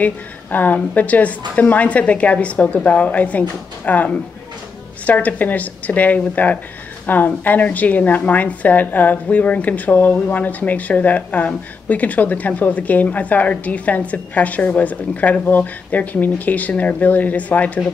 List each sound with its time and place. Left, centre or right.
0.0 s a woman's voice: left